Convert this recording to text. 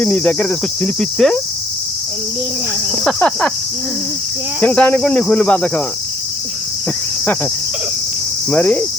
నీ దగ్గర తీసుకొచ్చి తినిపిస్తే తినటానికి కూడా నీకు ఒళ్ళు బాధకం మరి.